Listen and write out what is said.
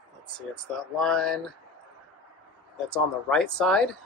Let's see, it's that line that's on the right side.